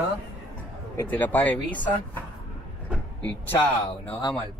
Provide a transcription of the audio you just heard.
Que te lo pague Visa. Y chao, nos vamos al